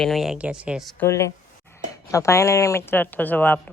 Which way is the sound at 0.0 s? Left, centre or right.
Centre.